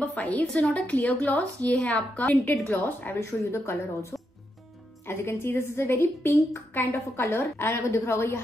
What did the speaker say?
Number 5, so not a clear gloss, ये है आपका tinted gloss. I will show you the color also. As you can see, this is a very pink kind of a color and आपको दिख रहा होगा ये।